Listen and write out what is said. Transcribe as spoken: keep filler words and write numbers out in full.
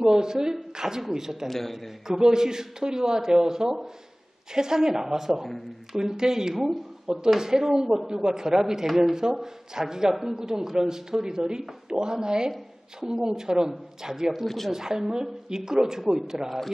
것을 가지고 있었다는 거죠. 네, 네. 그것이 스토리화 되어서 세상에 나와서 음. 은퇴 이후 어떤 새로운 것들과 결합이 되면서 자기가 꿈꾸던 그런 스토리들이 또 하나의 성공처럼 자기가 꿈꾸던 그쵸. 삶을 이끌어주고 있더라.